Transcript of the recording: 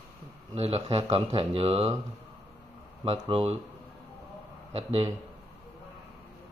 Đây là khe cắm thẻ nhớ micro SD.